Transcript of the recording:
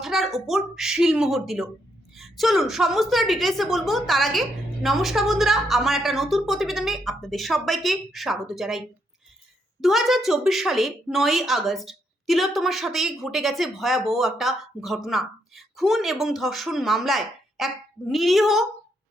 কথাটার ওপর শিলমোহর দিল। চলুন সমস্ত ডিটেলসে বলবো, তার আগে নমস্কার বন্ধুরা, আমার একটা নতুন প্রতিবেদনে আপনাদের সবাইকে স্বাগত জানাই। 2024 সালে 9ই আগস্ট তিলোত্তমার সাথে ঘটে গেছে ভয়াবহ একটা ঘটনা। খুন এবং ধর্ষণ মামলায় এক নিরীহ